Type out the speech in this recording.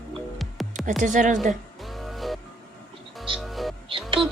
А ти зараз де? Я тут.